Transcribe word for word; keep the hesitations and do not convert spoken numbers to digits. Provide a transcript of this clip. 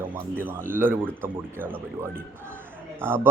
മന്തി നല്ലൊരു പിടുത്തം പിടിക്കാനുള്ള പരിപാടി. അപ്പോൾ.